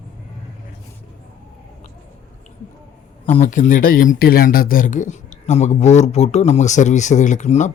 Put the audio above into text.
நமக்கு இந்த இடம் எம்டி லேண்டாக தான் இருக்குது. நமக்கு போர் போட்டு நமக்கு சர்வீஸ் எது இழுக்கணும்னா.